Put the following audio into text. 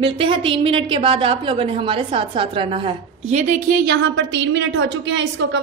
मिलते हैं 3 मिनट के बाद, आप लोगों ने हमारे साथ साथ रहना है। ये देखिए यहाँ पर 3 मिनट हो चुके हैं, इसको।